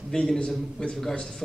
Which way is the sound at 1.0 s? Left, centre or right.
Centre.